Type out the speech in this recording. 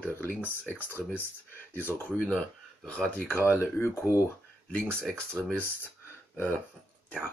Der Linksextremist, dieser grüne, radikale Öko-Linksextremist, der